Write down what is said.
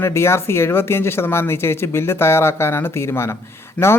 DRC 75% നിശ്ചയിച്ച് bill തയ്യാറാക്കാനാണ് തീരുമാനം.